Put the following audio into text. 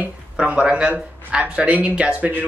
From Warangal. I am studying in Caspian.